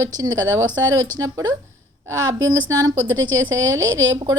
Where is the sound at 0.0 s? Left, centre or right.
Centre.